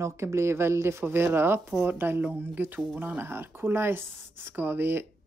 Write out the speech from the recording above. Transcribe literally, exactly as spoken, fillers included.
Noen blir veldig forvirra på de lange tonene her. Korleis skal vi